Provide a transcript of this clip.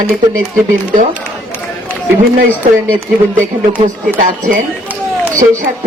সম্মানিত নেতৃবৃন্দ, বিভিন্ন স্তরের নেতৃবৃন্দ এখানে উপস্থিত আছেন। সেই সাথে।